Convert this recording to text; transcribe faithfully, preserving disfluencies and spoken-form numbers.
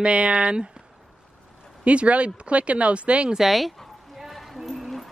Man. He's really clicking those things, eh? Yeah.